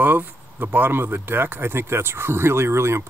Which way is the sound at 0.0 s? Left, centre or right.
Right.